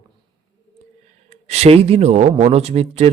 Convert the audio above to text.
সেই দিনও মনোজ মিত্রের।